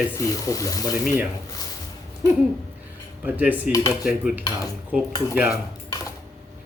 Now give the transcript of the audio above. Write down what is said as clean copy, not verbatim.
สี่ครบแล้ว บ่ได้มีหยัง ปัจจัยสี่ ปัจจัยพื้นฐานครบทุกอย่าง